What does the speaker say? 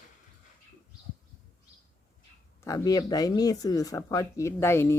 ถ้าเว็บใดมีชื่อเฉพาะจิตได้นี่